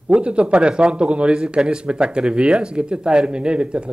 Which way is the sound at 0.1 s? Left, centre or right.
Right.